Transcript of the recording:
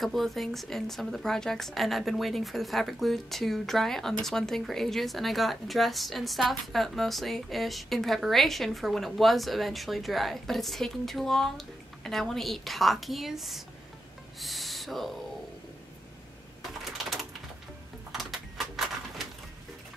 Couple of things in some of the projects, and I've been waiting for the fabric glue to dry on this one thing for ages, and I got dressed and stuff, mostly-ish, in preparation for when it was eventually dry. But it's taking too long, and I want to eat Takis, so.